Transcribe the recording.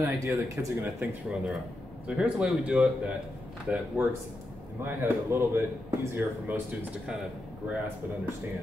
An idea that kids are going to think through on their own. So here's the way we do it that works in my head a little bit easier for most students to kind of grasp and understand.